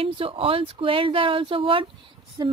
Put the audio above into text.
So all squares are also what?